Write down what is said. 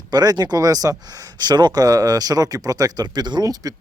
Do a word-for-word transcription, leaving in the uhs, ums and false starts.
Передні колеса, широка, е, широкий протектор під ґрунт, під.